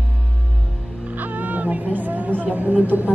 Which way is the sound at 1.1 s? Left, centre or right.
Right.